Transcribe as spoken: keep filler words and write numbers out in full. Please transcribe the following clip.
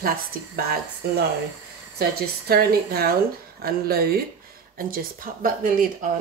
Plastic bags, no. So I just turn it down and low and just pop back the lid on.